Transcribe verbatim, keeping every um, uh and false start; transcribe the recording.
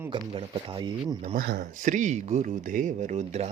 ಗಂ ಗಣಪತಾಯೇ ನಮಃ. ಶ್ರೀ ಗುರುದೇವ ರುದ್ರ.